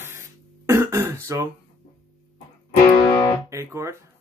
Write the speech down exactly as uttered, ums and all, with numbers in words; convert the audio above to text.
So, A chord.